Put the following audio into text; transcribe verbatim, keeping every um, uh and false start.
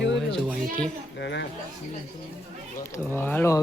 જો અહીંથી. તો હાલો.